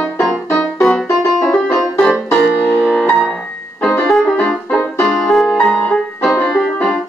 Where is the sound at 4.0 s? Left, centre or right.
Centre.